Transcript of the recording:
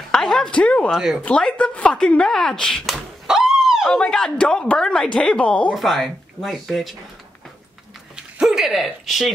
I have two. Two. Light the fucking match. Oh! Oh my god, don't burn my table. We're fine. Light, bitch. Who did it? She